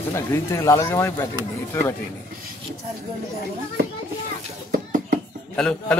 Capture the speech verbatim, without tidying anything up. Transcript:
না, গ্রিন থেকে লাল হয়ে মানে ব্যাটারি নেই, এটার ব্যাটারি নেই। Hello hello.